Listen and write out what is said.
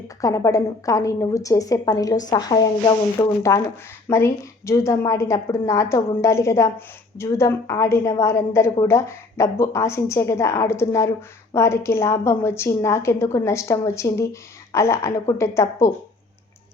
కనబడను, కానీ నువ్వు చేసే పనిలో సహాయంగా ఉంటూ ఉంటాను. మరి జూదం ఆడినప్పుడు నాతో ఉండాలి కదా. జూదం ఆడిన వారందరూ కూడా డబ్బు ఆశించే కదా ఆడుతున్నారు. వారికి లాభం వచ్చి నాకెందుకు నష్టం వచ్చింది? అలా అనుకుంటే తప్పు.